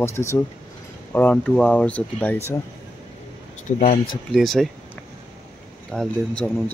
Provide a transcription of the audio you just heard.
बस्दैछु। Around 2 hours जति बाँकी छ। यस्तो दामी छ प्लेस है, ताल देख्न सक्नुहुन्छ।